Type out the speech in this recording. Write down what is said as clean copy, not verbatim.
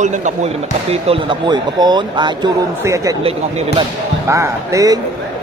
នឹង11 ប្រិមិត្ត12ទល់នឹង11បងប្អូនអាចចូលរួម share ចែករំលែកទាំងអស់គ្នាប្រិមិត្តបាទទាញ។